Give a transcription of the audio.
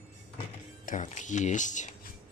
Так, есть.